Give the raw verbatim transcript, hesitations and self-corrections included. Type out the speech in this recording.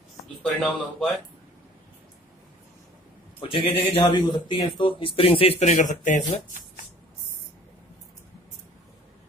दुष्परिणाम ना हो पाए। और जगह जगह जहाँ भी हो सकती है इसको स्प्रिंग से स्प्रे कर सकते हैं इसमें।